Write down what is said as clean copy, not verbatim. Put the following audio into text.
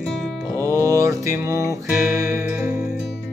Por ti, mujer.